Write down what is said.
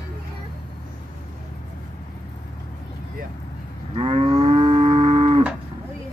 Yeah.